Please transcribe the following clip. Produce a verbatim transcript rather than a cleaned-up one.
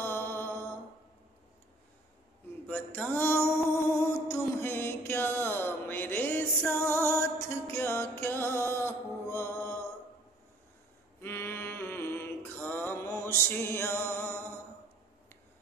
बताऊं तुम्हें क्या मेरे साथ क्या क्या हुआ। हम्म, खामोशियाँ।